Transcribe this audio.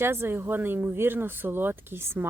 Ще за його неймовірно солодкий смак.